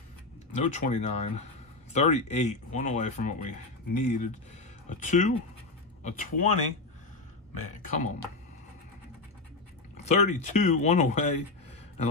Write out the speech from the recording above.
No 29. 38, one away from what we needed. A 2, a 20. Man, come on. 32, one away. And